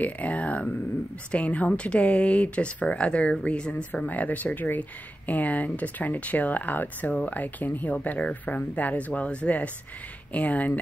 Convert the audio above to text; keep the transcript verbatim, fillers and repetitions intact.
Am staying home today just for other reasons, for my other surgery, and just trying to chill out so I can heal better from that as well as this. And